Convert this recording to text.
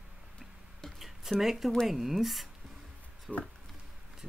To make the wings, so we'll do